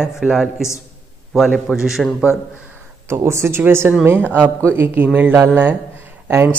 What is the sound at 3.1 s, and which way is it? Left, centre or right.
Speech, right.